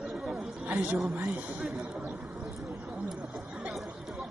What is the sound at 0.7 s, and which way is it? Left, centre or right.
Speech, right.